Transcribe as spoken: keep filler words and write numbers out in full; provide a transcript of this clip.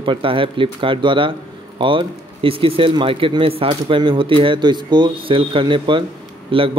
पड़ता है फ्लिपकार्ट द्वारा। और इसकी सेल मार्केट में साठ रुपये में होती है, तो इसको सेल करने पर लगभग।